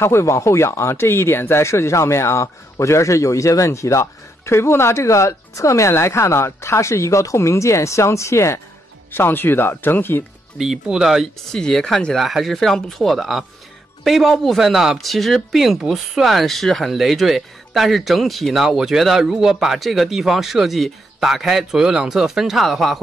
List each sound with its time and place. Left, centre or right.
0.0 s speech: left
9.1 s speech: left
10.6 s speech: centre
11.5 s speech: centre
12.2 s speech: centre